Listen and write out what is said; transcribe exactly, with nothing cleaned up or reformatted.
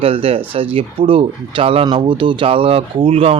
వెళ్తే ఎప్పుడు చాలా నవ్వుతూ చాలా కూల్ గా.